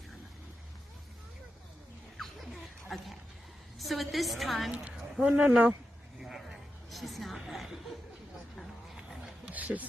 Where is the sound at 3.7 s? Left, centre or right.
Centre.